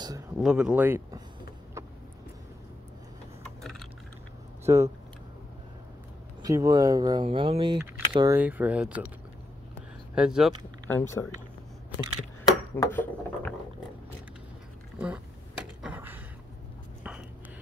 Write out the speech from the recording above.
A little bit late. So, people are around me, sorry for heads up. Heads up, I'm sorry. Oops.